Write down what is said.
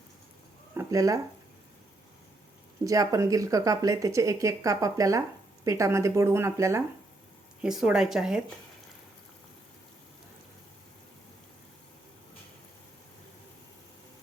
आपल्याला जे आपण गिलकं कापले त्याचे एक एक काप आपल्याला पिठामध्ये बुडवून आपल्याला हे सोडायचे आहेत.